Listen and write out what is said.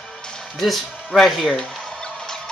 This right here.